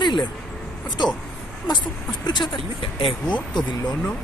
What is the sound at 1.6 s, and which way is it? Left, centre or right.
Speech, left.